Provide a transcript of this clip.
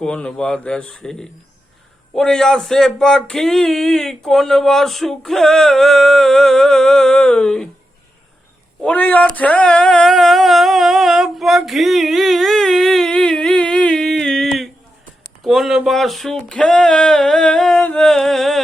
কোন বা দেশে, ওরে আছে পাখি কোন বা সুখে, ওরে আছে পাখি কোন বা সুখে রে।